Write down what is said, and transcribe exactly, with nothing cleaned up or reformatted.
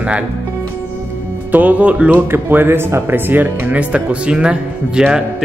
Todo lo que puedes apreciar en esta cocina ya te